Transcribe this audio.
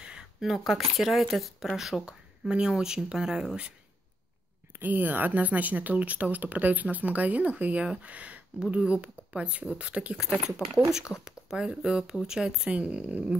Но как стирает этот порошок, мне очень понравилось. И однозначно это лучше того, что продается у нас в магазинах, и я буду его покупать. Вот в таких, кстати, упаковочках покупаю, получается.